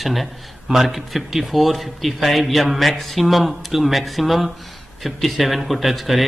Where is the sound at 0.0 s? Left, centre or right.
Centre.